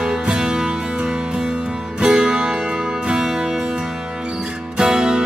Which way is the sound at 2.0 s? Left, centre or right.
Right.